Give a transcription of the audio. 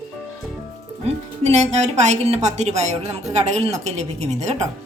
ഇതിന് ഒരു പാക്കറ്റിന് 10 രൂപയേ ഉള്ളൂ. നമുക്ക് കടകളിൽ നിന്നൊക്കെ ലഭിക്കും ഇത് കേട്ടോ.